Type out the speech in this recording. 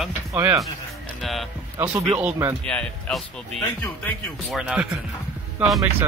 Oh yeah. And else will be old man. Yeah, else will be. Thank you, thank you. Worn out and. No, it makes sense.